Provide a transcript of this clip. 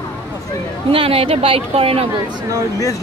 না না, এটা বাইট করে না বলছে। না, লেজ।